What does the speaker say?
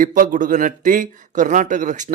ದೀಪಕ್ ಗುಡುಗನಟ್ಟಿ, ಕರ್ನಾಟಕ ರಕ್ಷಣಾ.